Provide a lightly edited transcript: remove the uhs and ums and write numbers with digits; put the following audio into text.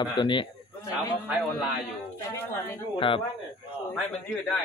ครับตัวนี้ สาวเขาขายออนไลน์อยู่ ครับ ให้มันยืดได้